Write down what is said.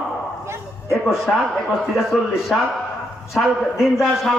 21 সাল, 21 থেকে 40 সাল, সাল দিন যায় সাল।